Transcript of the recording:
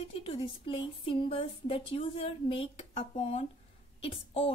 To display symbols that user make upon its own.